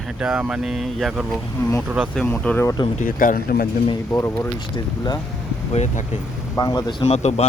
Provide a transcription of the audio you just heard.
এটা মানে ইয়া করবো, মোটর আছে, মোটরে অটোমেটিক কারেন্টের মাধ্যমে এই বড় বড় স্টেজগুলা হয়ে থাকে। বাংলাদেশের মতো।